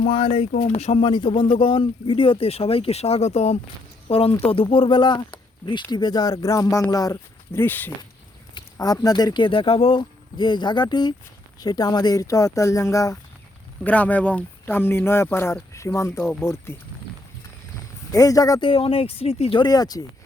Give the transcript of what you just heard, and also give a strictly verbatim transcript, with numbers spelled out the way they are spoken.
আলাইকুম সম্মানিত বন্ধুগণ, ভিডিওতে সবাইকে স্বাগতম। পরন্ত দুপুরবেলা বৃষ্টি ভেজার গ্রাম বাংলার দৃশ্যে আপনাদেরকে দেখাবো যে জায়গাটি, সেটা আমাদের চরতালডাঙ্গা গ্রাম এবং টামনি নয়াপাড়ার সীমান্তবর্তী। এই জায়গাতে অনেক স্মৃতি জড়িয়ে আছে।